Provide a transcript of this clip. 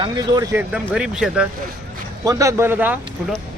चांगली जोड शे, एकदम गरीब शेत. कोणताच बैल होता कुठं?